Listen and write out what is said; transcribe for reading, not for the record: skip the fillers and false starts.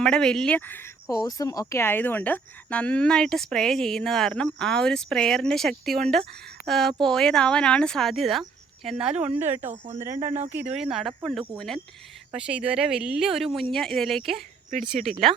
നമ്മുടെ വലിയ ഹോസും ഒക്കെ ആയതുകൊണ്ട് നന്നായിട്ട് സ്പ്രേ ചെയ്യുന്ന കാരണം ആ ഒരു സ്പ്രേയറിന്റെ ശക്തി കൊണ്ട് പോയതാവാനാണ് സാധ്യത. എന്നാലും ഉണ്ട് കേട്ടോ, ഒന്ന് രണ്ടെണ്ണമൊക്കെ ഇതുവഴി നടപ്പുണ്ട് കൂനൻ. പക്ഷേ ഇതുവരെ വലിയൊരു മുഞ്ഞ ഇതിലേക്ക് പിടിച്ചിട്ടില്ല.